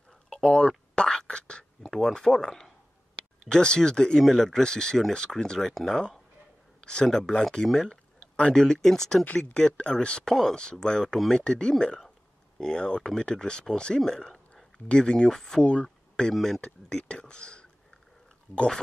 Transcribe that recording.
All packed into one forum. Just use the email address you see on your screens right now. Send a blank email, and you'll instantly get a response via automated email. Yeah, automated response email, giving you full payment details. Go for